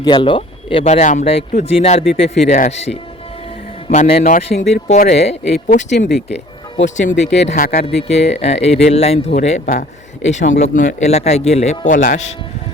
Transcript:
গেল। এবারে আমরা একটু জিনারদিতে ফিরে আসি। মানে নরসিংদীর পরে এই পশ্চিম দিকে ঢাকার দিকে এই রেল লাইন ধরে বা এই সংলগ্ন এলাকায় গেলে পলাশ।